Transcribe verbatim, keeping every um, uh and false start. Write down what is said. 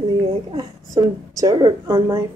Like I have some dirt on my